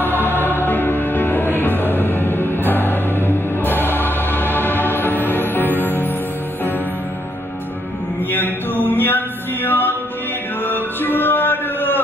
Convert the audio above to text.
Những tù nhân Sion khi được Chúa đưa.